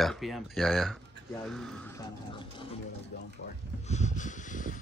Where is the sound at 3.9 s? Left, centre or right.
Left.